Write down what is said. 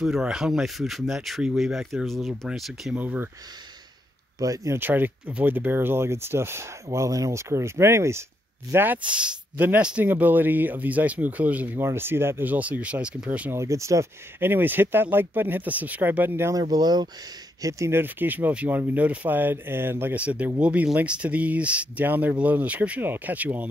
Food, or I hung my food from that tree way back there. There's a little branch that came over. But, you know, try to avoid the bears, all that good stuff, wild animals, critters. But anyways, that's the nesting ability of these Icemoto coolers. If you wanted to see that, there's also your size comparison, all the good stuff. Anyways, hit that like button, hit the subscribe button down there below, hit the notification bell if you want to be notified. And like I said, there will be links to these down there below in the description. I'll catch you all.